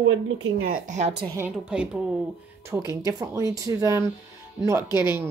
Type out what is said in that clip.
Looking at how to handle people, talking differently to them, not getting